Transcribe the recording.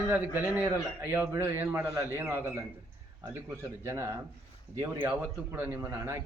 ಅದಕ್ಕೆ ಬೆಲೆನೇ ಇರಲ್ಲ. ಅಯ್ಯೋ ಬಿಡು, ಏನು ಮಾಡಲ್ಲ, ಅಲ್ಲಿ ಏನೂ ಆಗಲ್ಲ ಅಂತ. ಅದಕ್ಕೋಸ್ಕರ ಜನ ದೇವರು ಯಾವತ್ತೂ ಕೂಡ ನಿಮ್ಮನ್ನು ಹಣ.